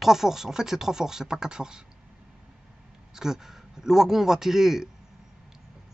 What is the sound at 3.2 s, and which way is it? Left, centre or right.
Speech, centre.